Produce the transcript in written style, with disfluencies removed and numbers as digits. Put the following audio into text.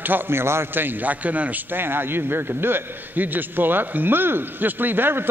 Taught me a lot of things. I couldn't understand how you and Vera could do it. You'd just pull up and move. Just leave everything.